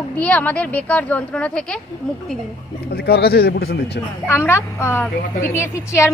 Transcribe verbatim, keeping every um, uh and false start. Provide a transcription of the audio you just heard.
দিয়ে আমাদের বেকার যন্ত্রণা থেকে মুক্তি দিন। আচ্ছা, কার কাছে ডেপুটেশন দিচ্ছেন? আমরা ডিপিএসসি চেয়ারম্যান।